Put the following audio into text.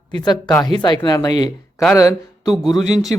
तिचं काहीच ऐकणार नाहीये, कारण तू गुरुजींची.